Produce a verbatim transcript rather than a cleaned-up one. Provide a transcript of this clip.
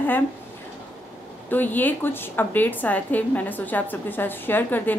है। तो ये कुछ अपडेट्स आए थे, मैंने सोचा आप सबके साथ शेयर कर देना।